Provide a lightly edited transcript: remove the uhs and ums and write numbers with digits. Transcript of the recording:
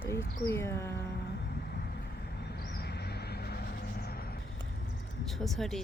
또 있고요. 초서리.